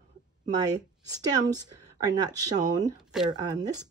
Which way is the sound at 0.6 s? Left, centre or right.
Centre.